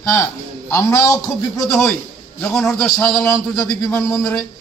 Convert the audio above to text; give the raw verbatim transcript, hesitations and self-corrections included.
হ্যাঁ, আমরাও খুব বিব্রত হই যখন হযরত শাহজালাল আন্তর্জাতিক বিমানবন্দরে।